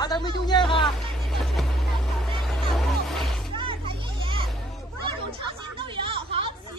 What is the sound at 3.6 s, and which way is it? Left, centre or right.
Children playing, centre.